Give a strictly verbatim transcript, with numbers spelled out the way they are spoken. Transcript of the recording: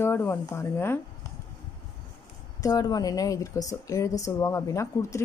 Third one பாருங்கள். Third one என்ன எழுதிருக்க சொ எழுத சொல்லுவாங்க அப்படின்னா, கொடுத்துரு.